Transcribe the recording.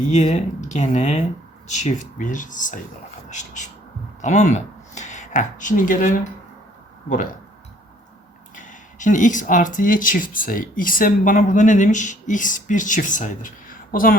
Y gene çift bir sayıdır arkadaşlar. Tamam mı? Şimdi gelelim buraya. Şimdi x artı y çift sayı. X'e bana burada ne demiş? X bir çift sayıdır. O zaman